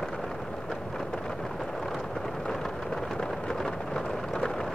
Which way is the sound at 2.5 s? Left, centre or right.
Centre.